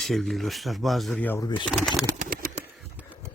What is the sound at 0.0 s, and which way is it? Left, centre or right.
Speech, centre.